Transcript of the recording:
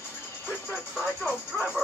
It's that psycho Trevor!